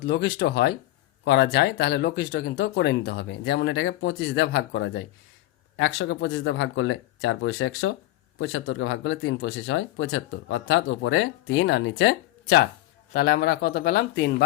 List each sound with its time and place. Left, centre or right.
0.0 s speech: left